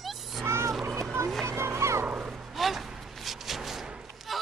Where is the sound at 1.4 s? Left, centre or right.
Right.